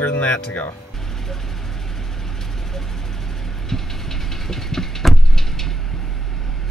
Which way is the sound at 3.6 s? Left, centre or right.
Centre.